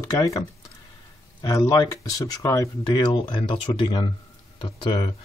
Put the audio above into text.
Het kijken. Like, subscribe, deel en dat soort dingen. Dat